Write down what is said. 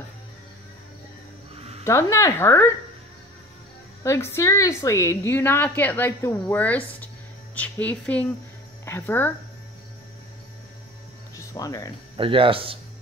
Doesn't that hurt? Like, seriously, do you not get, like, the worst chafing ever? Just wondering. I guess.